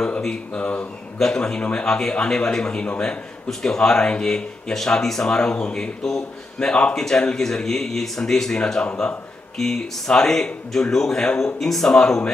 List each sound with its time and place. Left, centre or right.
0.6 s a man's voice: left
1.1 s speech: centre